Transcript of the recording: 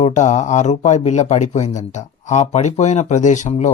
ఆ రూపాయి బిళ్ళ పడిపోయిందంట. ఆ పడిపోయిన ప్రదేశంలో.